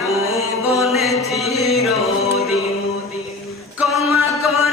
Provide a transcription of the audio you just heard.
ভুবনে চিরদিন। ক্ষমা।